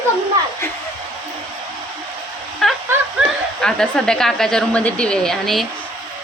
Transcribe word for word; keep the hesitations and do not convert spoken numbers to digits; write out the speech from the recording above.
आता सध्या काकाच्या रूममध्ये टी व्ही आहे आणि.